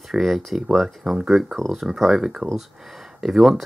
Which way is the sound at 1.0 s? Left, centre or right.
Centre.